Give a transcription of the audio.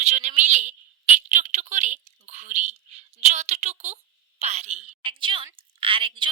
দুজনে মিলে একটু একটু করে ঘুরি যতটুকু পারি। একজন আরেকজন।